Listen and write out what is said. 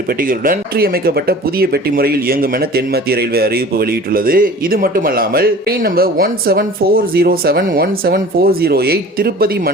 பெட்டிகளுடன் மாற்றியமைக்கப்பட்ட புதிய பெட்டி முறையில் இயங்கும் என தென்மத்திய ரயில்வே அறிவிப்பு வெளியிட்டுள்ளது. இது மட்டுமல்லாமல் train number 17407 17408 Tirupati.